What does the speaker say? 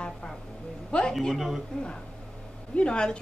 I probably wouldn't. But You wouldn't do it? No. You know how to.